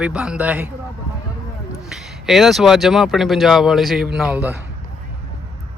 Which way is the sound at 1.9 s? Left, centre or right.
Centre.